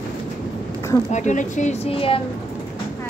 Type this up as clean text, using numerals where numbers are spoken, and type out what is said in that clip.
Right, do you want to choose the?